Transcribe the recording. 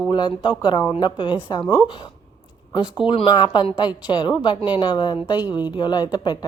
అంతా ఒక round up వేసాము. స్కూల్ మ్యాప్ అంతా ఇచ్చారు, బట్ నేను అదంతా ఈ వీడియోలో అయితే పెట్టాను.